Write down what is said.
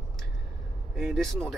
ですので、